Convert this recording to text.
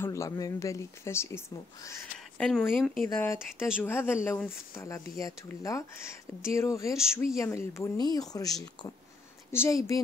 والله ما بالي كيفاش اسمه. المهم إذا تحتاجوا هذا اللون في الطلبيات ولا ديروا غير شوية من البني يخرج لكم. جايبين.